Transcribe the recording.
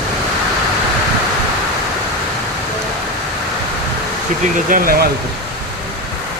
Shooting झालं नाही माझं तर.